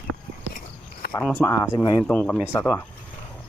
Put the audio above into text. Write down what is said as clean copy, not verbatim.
Parang mas maasim ngayon tong kamyas na to ah.